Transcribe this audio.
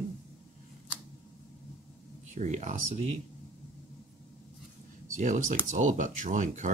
Curiosity. So yeah, it looks like it's all about drawing cards.